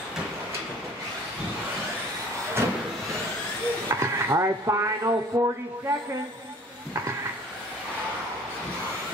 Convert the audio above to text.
All right, final 40 seconds.